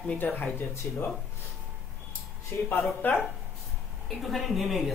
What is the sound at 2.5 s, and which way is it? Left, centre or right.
Speech, left.